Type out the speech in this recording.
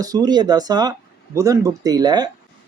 சூரிய தசா புதன் புக்தியில்.